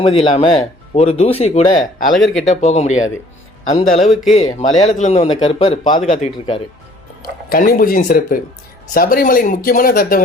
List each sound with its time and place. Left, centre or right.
0.0 s speech: left
4.0 s speech: centre
4.4 s speech: centre
4.8 s speech: left
7.5 s speech: left